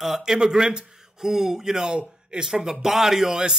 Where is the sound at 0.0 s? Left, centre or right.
Centre.